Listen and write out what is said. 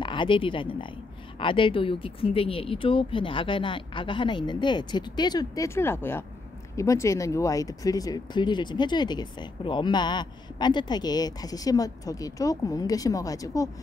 아델이라는 아이. 아델도 여기 궁뎅이에 이쪽 편에 아가 하나 있는데 쟤도 떼주려고요. 이번 주에는 요 아이도 분리를 좀 해줘야 되겠어요. 그리고 엄마 반듯하게 다시 심어, 저기 조금 옮겨 심어가지고.